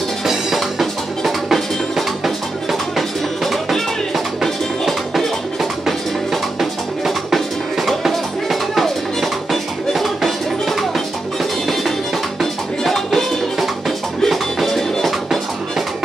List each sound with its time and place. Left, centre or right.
0.2 s music: centre
12.4 s music: centre